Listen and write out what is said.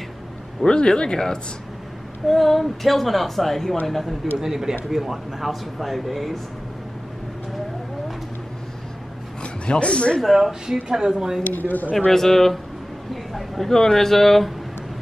Where's the other cats? Tails went outside. He wanted nothing to do with anybody after being locked in the house for 5 days. There's Rizzo. She kind of doesn't want anything to do with us. Hey, Rizzo. Where you going, Rizzo?